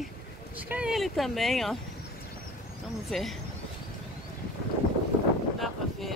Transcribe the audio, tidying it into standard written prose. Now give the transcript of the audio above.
Acho que é ele também, ó. Vamos ver. Dá pra ver.